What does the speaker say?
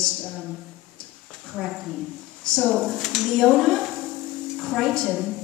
Correct me. So Leona Crichton.